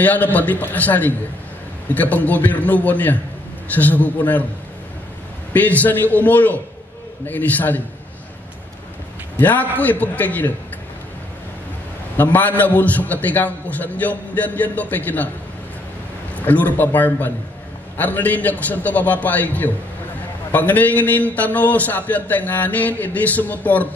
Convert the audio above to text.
Ya na pan di pakasalig i kapanggubirnu bu nia sa sagukuna. Pidsan i umulu na inisalig. Ya ku ipegkagilek na mana bun su katigan ku sa endian do pekina. Lur pa BARMM ba nia. Aden linya ku santu ba Bapa IQ. Pangeni-ngenin tanu sa apia entain nganin i di sumuport.